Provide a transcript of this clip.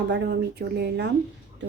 আবারও আমি চলে এলাম। তো।